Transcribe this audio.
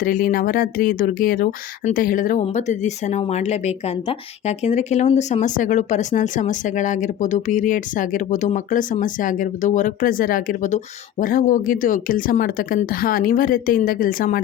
ನವರಾತ್ರಿ ದುರ್ಗೆಯರು ಅಂತ ಹೇಳಿದ್ರೆ 9 ದಿವಸ ನಾವು ಮಾಡಲೇಬೇಕಂತ. ಯಾಕೆಂದರೆ ಕೆಲವೊಂದು ಸಮಸ್ಯೆಗಳು, ಪರ್ಸ್ನಲ್ ಸಮಸ್ಯೆಗಳಾಗಿರ್ಬೋದು, ಪೀರಿಯಡ್ಸ್ ಆಗಿರ್ಬೋದು, ಮಕ್ಕಳ ಸಮಸ್ಯೆ ಆಗಿರ್ಬೋದು, ವರ್ಕ್ ಪ್ರೆಷರ್ ಆಗಿರ್ಬೋದು, ಹೊರಗೆ ಹೋಗಿದ್ದು ಕೆಲಸ ಮಾಡ್ತಕ್ಕಂತಹ ಅನಿವಾರ್ಯತೆಯಿಂದ ಕೆಲಸ.